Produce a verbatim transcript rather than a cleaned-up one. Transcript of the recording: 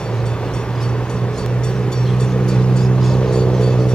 (no speech)